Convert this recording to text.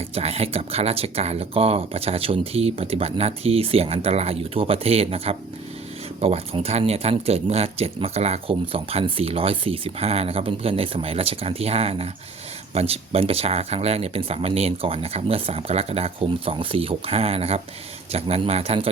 จ่ายให้กับข้าราชการแล้วก็ประชาชนที่ปฏิบัติหน้าที่เสี่ยงอันตรายอยู่ทั่วประเทศนะครับ ประวัติของท่านเนี่ยท่านเกิดเมื่อ 7 มกราคม 2445 นะครับเพื่อนๆในสมัยรัชกาลที่ 5 นะ บรรพชาครั้งแรกเนี่ยเป็นสามเณรก่อนนะครับ เมื่อ 3 กรกฎาคม 2465 นะครับ จากนั้นมาท่านก็